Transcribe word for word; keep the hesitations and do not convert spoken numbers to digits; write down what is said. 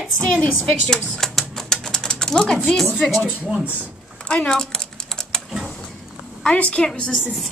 Stand these fixtures. Look at these fixtures. Once, Once, once. I know. I just can't resist this.